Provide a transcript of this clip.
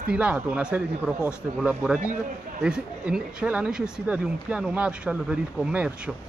Stilato una serie di proposte collaborative e c'è la necessità di un piano Marshall per il commercio.